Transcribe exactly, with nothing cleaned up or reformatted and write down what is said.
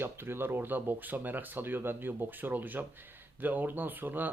Yaptırıyorlar. Orada boksa merak salıyor. Ben diyor boksör olacağım. Ve oradan sonra.